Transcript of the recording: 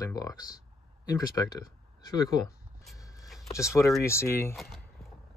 Blocks in perspective. It's really cool. Just whatever you see.